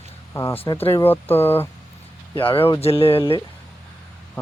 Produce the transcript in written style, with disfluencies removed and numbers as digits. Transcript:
ಸ್ನೇಹಿತರೆ, ಇವತ್ತು ಯಾವ್ಯಾವ ಜಿಲ್ಲೆಯಲ್ಲಿ